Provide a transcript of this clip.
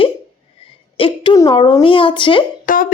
একটু নরমই আছে, তবে।